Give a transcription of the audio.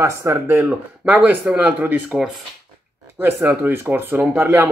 Bastardello, ma questo è un altro discorso. Questo è un altro discorso, non parliamo